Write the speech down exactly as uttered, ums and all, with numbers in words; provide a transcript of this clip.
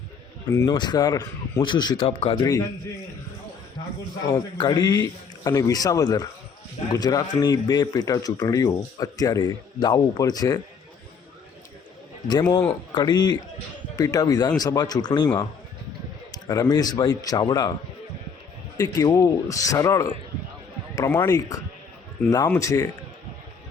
નમસ્કાર, હું છું સિતાબ કાદરી. અ, કડી અને વિસાવદર ગુજરાતની બે પેટા ચૂંટણીઓ અત્યારે દાવ ઉપર છે, જેમાં કડી પેટા વિધાનસભા ચૂંટણીમાં રમેશભાઈ ચાવડા એક એવું સરળ પ્રમાણિક નામ છે.